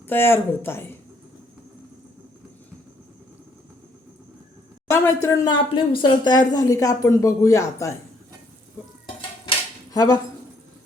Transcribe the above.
तयार होत आहे. मैत्रिणींनो, आपली उसळ तयार झाली का आपण बघूया आता. हा बघ.